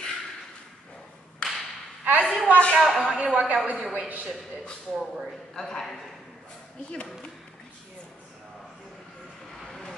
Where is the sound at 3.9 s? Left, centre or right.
Right.